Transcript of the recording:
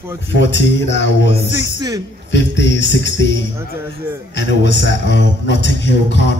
14, I was 16, 15, 16, and it was at Notting Hill Carnival.